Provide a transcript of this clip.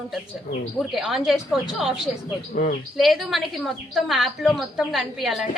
ఉంటుంది సార్. ఊరికే ఆన్ చేసుకోవచ్చు, ఆఫ్ చేసుకోవచ్చు. లేదు మనకి మొత్తం యాప్ లో మొత్తం కనిపించాలంటే.